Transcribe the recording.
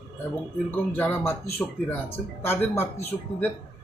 এবং এরকম যারা মাতৃশক্তিরা আছেন তাদের মাতৃশক্তিদের।